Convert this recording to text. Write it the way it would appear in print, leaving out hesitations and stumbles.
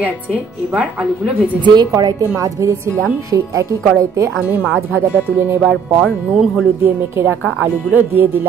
গেছে, এবার আলুগুলো ভেজে। যে কড়াইতে মাছ ভেজেছিলাম সেই একই কড়াইতে আমি মাছ ভাজাটা তুলে নেবার পর নুন হলুদ দিয়ে মেখে রাখা আলুগুলো দিয়ে দিলাম।